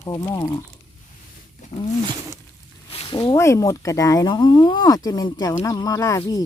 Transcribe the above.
พอหม้อ โอ้ย หมดกระไดเนาะ จะเป็นเจ้านำมาล่าวี